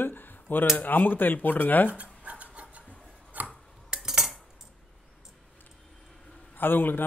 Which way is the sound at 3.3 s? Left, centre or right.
Right.